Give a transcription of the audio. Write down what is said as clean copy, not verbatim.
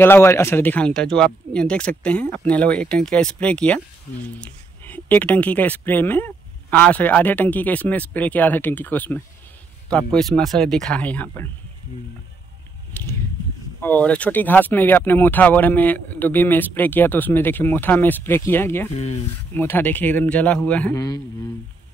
जला हुआ असर दिखाने लगता है। जो आप यहाँ देख सकते हैं, अपने अलावा एक टंकी का स्प्रे किया, एक टंकी का स्प्रे में आधे टंकी का इसमें स्प्रे किया, आधे टंकी को उसमें, तो आपको इसमें असर दिखा है यहाँ पर। और छोटी घास में भी आपने मोथा वगैरह में दुबी में स्प्रे किया तो उसमें देखिए मोथा में स्प्रे किया गया, मोथा देखिए एकदम जला हुआ है।